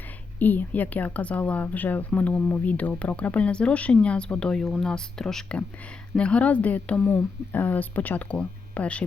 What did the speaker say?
І, як я казала вже в минулому відео про крапельне зрошення, з водою у нас трошки негаразди, тому спочатку перший